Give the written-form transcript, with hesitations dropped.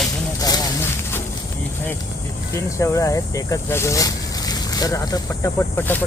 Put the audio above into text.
अजून एक आहे आणि इथे तीन शेवळ्या आहेत एकाच जागेवर. तर आता पटापट पटापट.